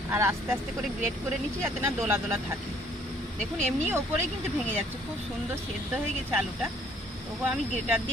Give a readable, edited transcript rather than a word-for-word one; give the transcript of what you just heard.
আর আস্তে আস্তে করে গ্রেট করে নিচ্ছি যাতে না দোলা দোলা থাকে। দেখুন এমনি ওপরে কিন্তু ভেঙে যাচ্ছে, খুব সুন্দর সেদ্ধ হয়ে গেছে আলুটা। তবুও আমি গ্রেটার দিয়ে।